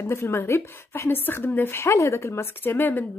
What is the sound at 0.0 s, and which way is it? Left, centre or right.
A woman's voice, left.